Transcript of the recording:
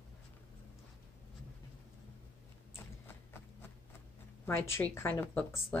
My tree kind of looks